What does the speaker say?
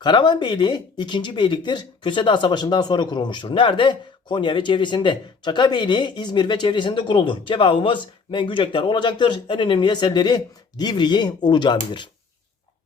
Karaman Beyliği ikinci beyliktir. Kösedağ Savaşı'ndan sonra kurulmuştur. Nerede? Konya ve çevresinde. Çaka Beyliği İzmir ve çevresinde kuruldu. Cevabımız Mengücekler olacaktır. En önemli eserleri Divriği Ulu Cami'dir.